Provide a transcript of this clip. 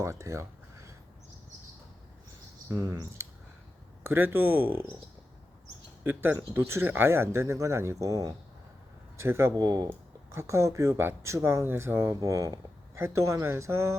같아요. 음, 그래도 일단 노출이 아예 안 되는 건 아니고 제가 뭐 카카오뷰 맞추방에서 뭐 활동하면서.